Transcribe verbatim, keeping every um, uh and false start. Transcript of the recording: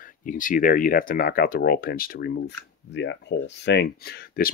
You can see there you'd have to knock out the roll pins to remove that whole thing. This